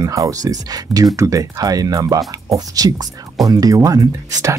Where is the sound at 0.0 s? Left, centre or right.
Right.